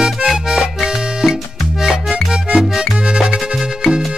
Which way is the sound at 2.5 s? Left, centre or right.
Centre.